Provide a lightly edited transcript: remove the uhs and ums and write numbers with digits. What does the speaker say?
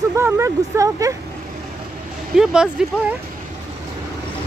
सुबह हमने गुस्सा होके, ये बस डिपो है।